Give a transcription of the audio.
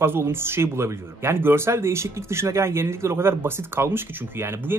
Fazla olumsuz şey bulabiliyorum. Yani görsel değişiklik dışında gelen yenilikler o kadar basit kalmış ki çünkü yani bu.